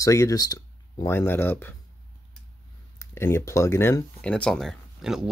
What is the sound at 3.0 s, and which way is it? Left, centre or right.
Speech, centre.